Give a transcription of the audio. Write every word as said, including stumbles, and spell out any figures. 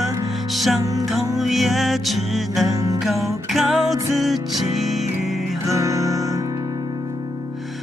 伤痛也只能够靠自己愈合。